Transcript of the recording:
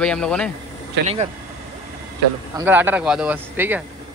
भाई हम लोगों ने चलें घर, चलो अंकल आटा रखवा दो बस, ठीक है।